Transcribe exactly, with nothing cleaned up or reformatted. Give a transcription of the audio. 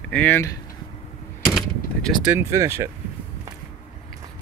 And they just didn't finish it.